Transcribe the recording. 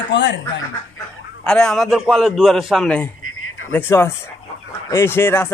আরে আমাদের কলের দুয়ারের সামনে দেখছস এই সেই রাস্তা।